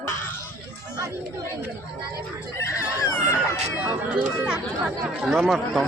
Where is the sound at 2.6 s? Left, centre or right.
Left.